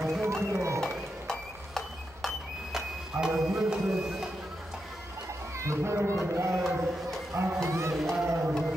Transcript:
A los dioses que fueron venerados antes de la llegada de los.